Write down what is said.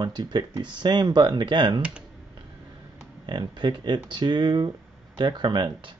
Want to pick the same button again and pick it to decrement.